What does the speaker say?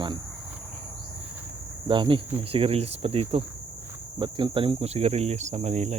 Dami, may sigarilyas pa dito. Ba't yung tanim kong sigarilyas sa Manila?